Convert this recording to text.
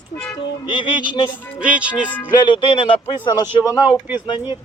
І вічність для людини написано, що вона у пізнанні.